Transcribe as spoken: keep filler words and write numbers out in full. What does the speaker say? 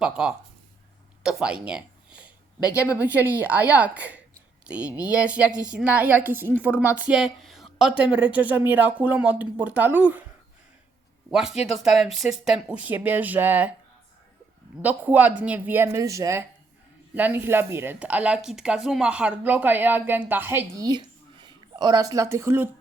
Spoko. To fajnie. Będziemy musieli, a jak? Jest jakieś, na jakieś informacje o tym rycerzu Miraculum, o tym portalu? Właśnie dostałem system u siebie, że dokładnie wiemy, że dla nich labirynt, a dla Kid Kazuma, Hardlocka i agenta Hegi oraz dla tych lud.